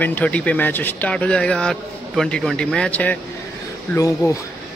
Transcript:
7:30 पे match start हो जाएगा। 20-20 मैच है। लोगों को।